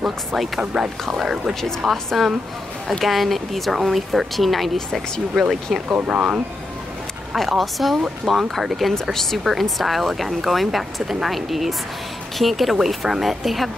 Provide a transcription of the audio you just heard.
Looks like a red color, which is awesome. Again, these are only $13.96. You really can't go wrong. Long cardigans are super in style again, going back to the 90s. Can't get away from it. They have